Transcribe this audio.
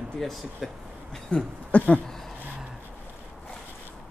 En tiedä sitten.